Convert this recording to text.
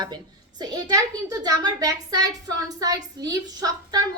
So এটার কিন্তু জামার back side, front side, sleeve সবটার।